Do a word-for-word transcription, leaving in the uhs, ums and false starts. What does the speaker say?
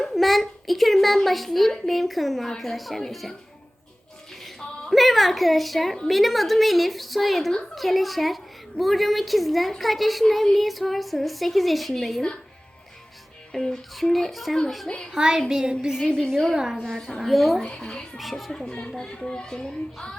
Ben ilk önce ben başlayayım. Benim kanalım arkadaşlar, neyse. Merhaba arkadaşlar. Benim adım Elif. Soyadım Keleşer. Burcum İkizler. Kaç yaşındayım diye sorarsanız sekiz yaşındayım. Şimdi sen başla. Hayır, bi- bizi biliyorlar zaten Yok. arkadaşlar. Bir şey soracağım, ben daha video yüklemedim ki.